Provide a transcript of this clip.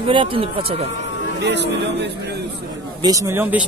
Beryapti endi bu qanchaga? 5 million, 5 million 100. 5 million 5.